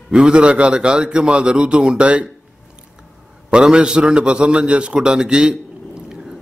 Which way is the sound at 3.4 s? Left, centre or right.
Centre.